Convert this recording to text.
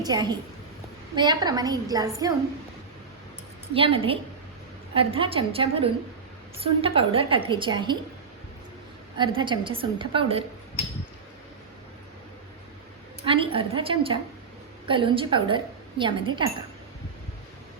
आहे व याप्रमाणे एक ग्लास घेऊन यामध्ये अर्धा चमचा भरून सुंठ पावडर टाकायची आहे. अर्धा चमचा सुंठ पावडर आणि अर्धा चमचा कलोंजी पावडर यामध्ये टाका.